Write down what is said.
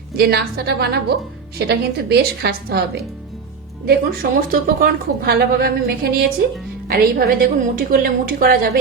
যে নাস্তাটা বানাবো সেটা কিন্তু বেশ খাস্তা হবে। দেখুন সমস্ত উপকরণ খুব ভালোভাবে আমি মেখে নিয়েছি। আর এইভাবে দেখুন মুঠি করলে মুঠি করা যাবে।